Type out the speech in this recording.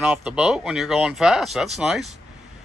Off the boat when you're going fast. That's nice.